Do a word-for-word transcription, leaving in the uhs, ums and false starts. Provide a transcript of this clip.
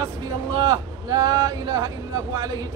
حسبي الله لا إله إلا هو عليه.